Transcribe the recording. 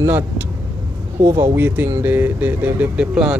Not overweighting the plant.